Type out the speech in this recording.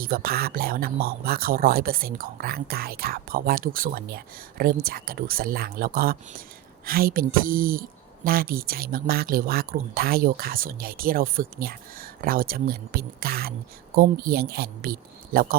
วภาพแล้วนะมองว่าเขา100%ของร่างกายค่ะ เพราะว่าทุกส่วนเนี่ยเริ่มจากกระดูกสันหลัง แล้วก็ ให้เป็นที่น่าดีใจมากๆเลยว่ากลุ่มท่าโยคะส่วนใหญ่ที่เราฝึกเนี่ยเราจะเหมือนเป็นการก้มเอียงแอนบิดแล้วก็